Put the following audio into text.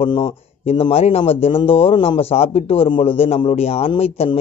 இந்த மாதிரி நம்ம தினந்தோறும் நம்ம சாப்பிட்டு வரும் பொழுது நம்மளுடைய ஆண்மைத்தன்மை.